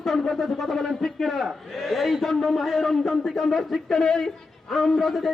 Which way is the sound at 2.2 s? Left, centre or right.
Centre.